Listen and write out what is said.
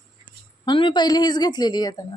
म्हणून मी पहिली हीच घेतलेली येताना.